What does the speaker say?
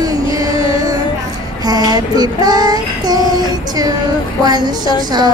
You. Happy birthday to 溫叔叔。